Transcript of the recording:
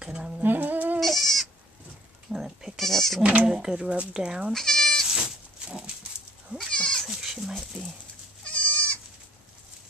And I'm gonna pick it up and give it a good rub down. Oh, looks like she might be.